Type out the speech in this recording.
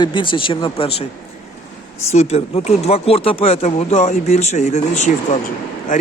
Більше, ніж на першій. Супер. Ну, тут два корта, поэтому, да, і більше, і глядачів також.